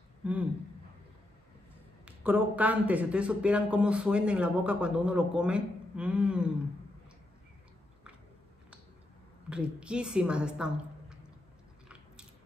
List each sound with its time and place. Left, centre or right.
0.2 s speech: centre
2.0 s speech: centre
9.5 s speech: centre